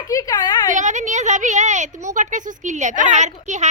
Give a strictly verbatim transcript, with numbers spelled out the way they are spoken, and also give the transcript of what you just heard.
কি কয়? তুই আমাদের নিয়ে যাবি? এই তুই মুখ আটকাইছিস কিল্লে? তোর হার কি?